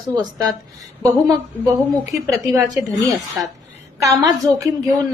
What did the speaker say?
असतात. बहुमुखी प्रतिभाचे धनी असतात. कामात जोखीम घेऊन.